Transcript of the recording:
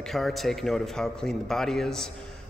Car, take note of how clean the body is.